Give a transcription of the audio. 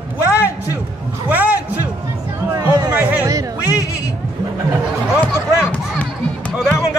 1, 2, 1, 2. Over my head. Wee. Off the ground. Oh, that one got.